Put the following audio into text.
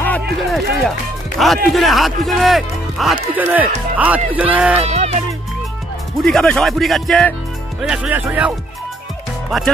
হাত পিছনে, হাত পিছনে, হাত পিছনে, হাত পিছনে, হাত পিছনে। পুটি খাবে সবাই, পুটি খাচ্ছে। সরে যাও, সরে যাও, সরে যাও। বাচ্চা।